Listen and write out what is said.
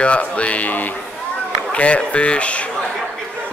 Got the catfish.